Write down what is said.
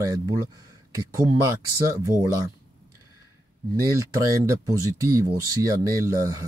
Red Bull, che con Max vola nel trend positivo, sia nel